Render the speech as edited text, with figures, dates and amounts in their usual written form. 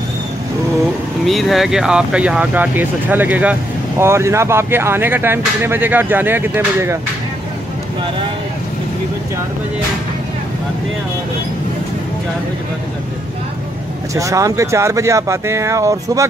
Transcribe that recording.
तो उम्मीद है कि आपका यहाँ का टेस्ट अच्छा लगेगा। और जनाब आपके आने का टाइम कितने बजे का और जाने का कितने बजे का? हमारा तकरीबन 4 बजे आते हैं और 4 बजे बंद कर देते हैं। अच्छा, शाम के 4 बजे आप आते हैं और सुबह।